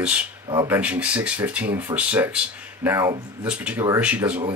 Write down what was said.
Benching 615 for 6. Now, this particular issue doesn't really